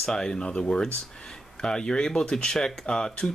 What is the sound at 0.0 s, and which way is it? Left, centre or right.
Speech, centre.